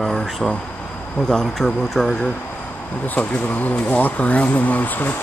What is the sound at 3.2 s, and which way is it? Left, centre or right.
Speech, left.